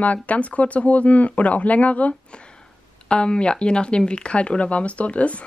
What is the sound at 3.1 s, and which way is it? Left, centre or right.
Speech, left.